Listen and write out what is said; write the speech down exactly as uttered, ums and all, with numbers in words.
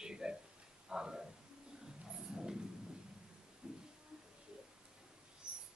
Amen.